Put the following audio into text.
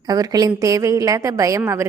அவர்களின் தேவையில்லாத பயம்.